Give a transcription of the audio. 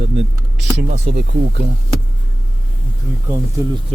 Żadne trzymasowe kółka i trójkąty, lustro.